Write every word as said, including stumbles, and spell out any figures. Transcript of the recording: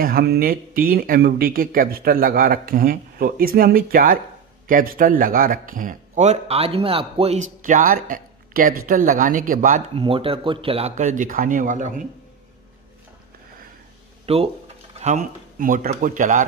हमने तीन M F D के कैपेसिटर लगा रखे हैं, तो इसमें हमने चार कैपेसिटर लगा रखे हैं। और आज मैं आपको इस चार कैपेसिटर लगाने के बाद मोटर को चलाकर दिखाने वाला हूं। तो हम मोटर को चला।